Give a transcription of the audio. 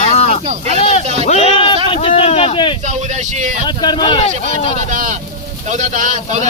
1400. 1400, 5, 14, 10, 14, 10, 14.